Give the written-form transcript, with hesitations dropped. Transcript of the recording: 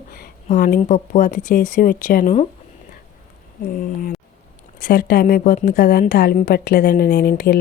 Morning పప్పు అది చేసి వచ్చాను. సరే టైం అయిపోతుంది కదా అని తాలింపు పెట్టలేదండి నేను. ఇంటికి.